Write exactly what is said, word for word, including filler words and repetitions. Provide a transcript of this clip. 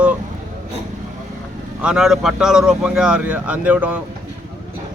ఆనాడు పట్టాల రూపంగా అందివ్వడం.